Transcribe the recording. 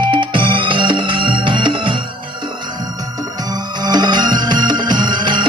(no speech)